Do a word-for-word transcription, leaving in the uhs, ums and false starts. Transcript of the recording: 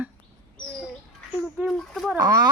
ডিম তো বড়।